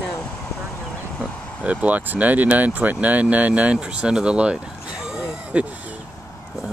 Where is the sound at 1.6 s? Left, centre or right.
Centre.